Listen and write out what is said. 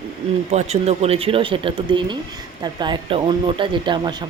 পছন্দ করেছিল সেটা তো দিইনি, তারপর একটা অন্যটা যেটা আমার সব।